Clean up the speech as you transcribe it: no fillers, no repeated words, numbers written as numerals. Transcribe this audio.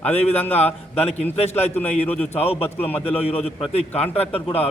అదేవిధంగా దానికి ఇంట్రెస్ట్లు అవుతున్నాయి. ఈరోజు చావు బతుకుల మధ్యలో ఈరోజు ప్రతి కాంట్రాక్టర్ కూడా.